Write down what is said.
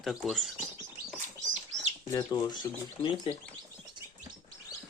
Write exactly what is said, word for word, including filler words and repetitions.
Також для того, щоб їх мити.